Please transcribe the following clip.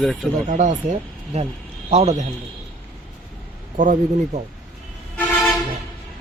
একটা কাটা আছে, দেন পাওটা দেখেন ভাই, কড়া বেগুনি পাও।